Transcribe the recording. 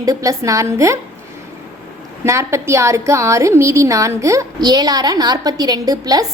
2 plus 4 46க்கு 6, மீதி 4. ஏழாறா 42 plus.